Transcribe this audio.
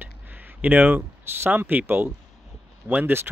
You know, some people, when they